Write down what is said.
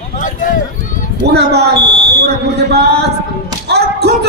पुनः बॉल गोरखपुर के पास और खूब।